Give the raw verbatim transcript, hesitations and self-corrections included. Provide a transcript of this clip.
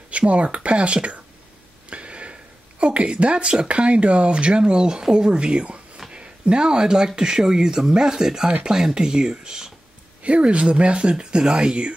Smaller capacitor. Okay, that's a kind of general overview. Now I'd like to show you the method I plan to use. Here is the method that I use.